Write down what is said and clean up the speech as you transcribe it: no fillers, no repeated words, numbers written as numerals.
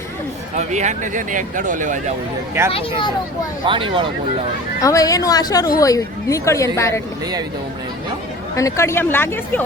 હવે વિહાનને છે ને એક દડો લેવા જવું છે. ક્યાં તો કે છે? પાણી વાળો બોલ લાવવાનો. હવે એનું આ શરૂ હોય, નીકળીએ ને બહાર એટલે. લઈ આવી દઉં હમણાં એમને હો. અને કડિયામ લાગે છે કે?